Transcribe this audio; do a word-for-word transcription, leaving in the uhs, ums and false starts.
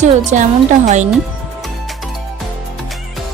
হচ্ছে এমনটা হয়নি।